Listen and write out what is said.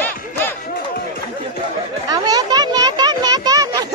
เอาแม่เต้นแม่เต้นแม่เต้น